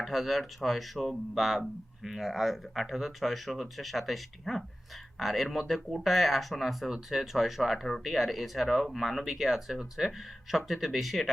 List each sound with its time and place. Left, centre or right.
0.0 s speech: centre